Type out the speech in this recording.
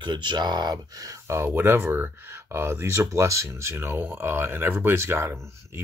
Good job, whatever. These are blessings, you know, and everybody's got them.